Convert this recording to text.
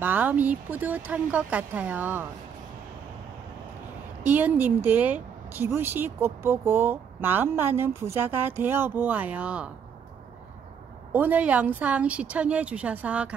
마음이 뿌듯한 것 같아요. 이웃님들 기부시 꽃 보고 마음 많은 부자가 되어 보아요. 오늘 영상 시청해 주셔서.